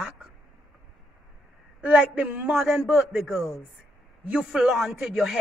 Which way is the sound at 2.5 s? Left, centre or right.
Centre.